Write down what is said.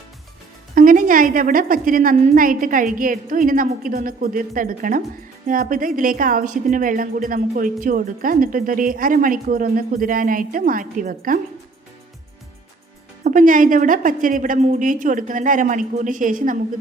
അങ്ങനെ ഞാൻ ഇതവിടെ പച്ചരി നന്നായിട്ട് കഴുകിയെടുത്തു. ഇനി നമുക്കിതൊന്ന് കുതിർത്തെടുക്കണം. അപ്പോൾ ഇതിലേക്ക് ആവശ്യത്തിന് വെള്ളം കൂടി നമുക്ക് ഒഴിച്ചു കൊടുക്കാം. എന്നിട്ട് ഇതൊരു അരമണിക്കൂറൊന്ന് കുതിരാനായിട്ട് മാറ്റി വെക്കാം. അപ്പം ഞാൻ ഇതിവിടെ പച്ചരി ഇവിടെ മൂടി വെച്ച് കൊടുക്കുന്നുണ്ട്. അരമണിക്കൂറിന് ശേഷം നമുക്ക്